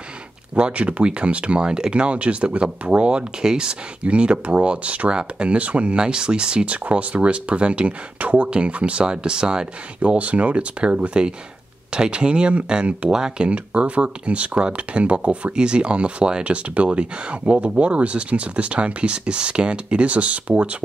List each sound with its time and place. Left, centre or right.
0.6 s speech: right
10.1 s speech: right; by 13.5 s centre
13.5 s speech: right